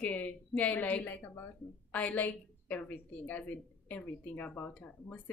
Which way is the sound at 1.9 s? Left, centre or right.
Centre.